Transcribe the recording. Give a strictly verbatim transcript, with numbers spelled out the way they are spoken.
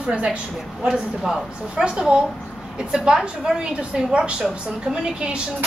Conference actually, what is it about? So first of all, it's a bunch of very interesting workshops on communication.